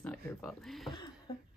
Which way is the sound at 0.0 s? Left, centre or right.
Centre.